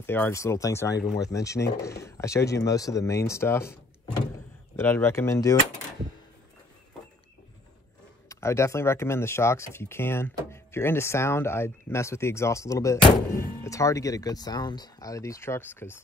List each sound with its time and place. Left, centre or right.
0.0 s speech: centre
8.3 s speech: centre